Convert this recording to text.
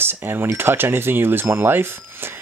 And when you touch anything, you lose 1 life.